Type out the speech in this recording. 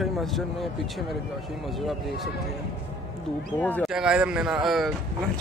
मस्जिद में पीछे मेरे बादशाही मस्जिद आप देख सकते हैं। धूप बहुत ज़्यादा। हमने ना।